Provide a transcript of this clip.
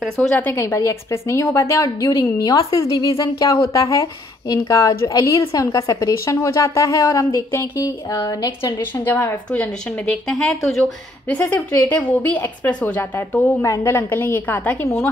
हो जाते हैं, कई बार ये एक्सप्रेस नहीं हो पाते हैं। और during meiosis division क्या होता है, इनका जो एलील्स है उनका सेपरेशन हो जाता है। और हम देखते हैं कि नेक्स्ट जनरेशन जब हम F2 generation में देखते हैं तो जो रिसेसिव ट्रेट है वो भी एक्सप्रेस हो जाता है। तो मेंडल अंकल ने ये कहा था कि मोनो